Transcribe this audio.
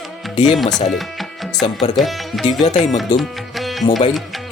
DM मसाले. संपर्क दिव्याताई Magdum, mobile.